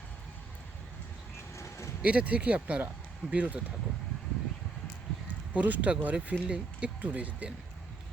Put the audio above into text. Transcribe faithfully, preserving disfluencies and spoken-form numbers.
এটা থেকে আপনারা বিরত থাকুন। পুরুষটা ঘরে ফিরলেই একটু রেস্ট দেন।